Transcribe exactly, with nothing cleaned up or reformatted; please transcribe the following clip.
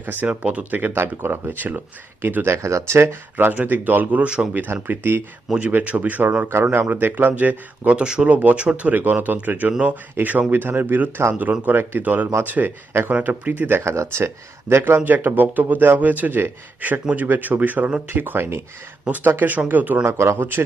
হাসিনার পদত্যাগের দাবি করা হয়েছিল। কিন্তু দেখা যাচ্ছে রাজনৈতিক দলগুলোর সংবিধান প্রীতি, মুজিবের ছবি সরানোর কারণে আমরা দেখলাম যে গত ষোলো বছর ধরে গণতন্ত্রের জন্য এই সংবিধানের বিরুদ্ধে আন্দোলন করা একটি দলের মাঝে এখন একটা প্রীতি দেখা যাচ্ছে। দেখলাম যে একটা বক্তব্য দেওয়া হয়েছে যে শেখ মুজিবের ছবি সরানো ঠিক হয়নি। মুস্তাকের সঙ্গেও তুলনা করা হচ্ছে।